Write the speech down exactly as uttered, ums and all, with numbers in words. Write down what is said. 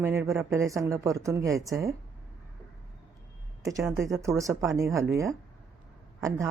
मिनिटभर आपल्याला हे चांगलं परतून घ्यायचं आहे. त्याच्यानंतर इथं थोडंसं पाणी घालूया आणि दहा.